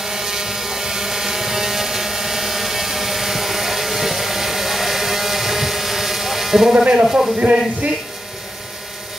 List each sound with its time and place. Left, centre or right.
0.0 s ratchet: centre
6.7 s speech: right
7.3 s speech: right